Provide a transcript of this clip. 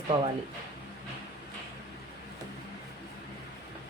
కోవాలి.